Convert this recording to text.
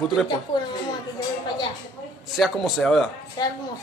Futuro No te apures, mamá, que yo voy para allá. Sea como sea, ¿verdad? Sea como.